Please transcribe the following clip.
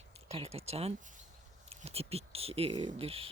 Karakaçan tipik bir.